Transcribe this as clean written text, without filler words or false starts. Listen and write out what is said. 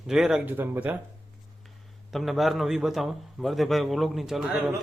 જોઈ રાખજો તમે બધા. તમને બહારનો વ્યૂ બતાવું. બળદેવભાઈ વ્લોગની ચાલુ કરવાનું.